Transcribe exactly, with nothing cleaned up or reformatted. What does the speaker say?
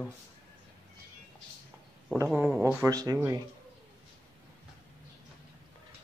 Wala akong offer sa'yo eh.